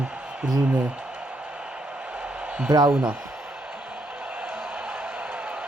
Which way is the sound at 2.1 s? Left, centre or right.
Centre.